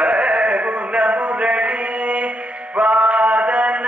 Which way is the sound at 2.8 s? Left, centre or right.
Right.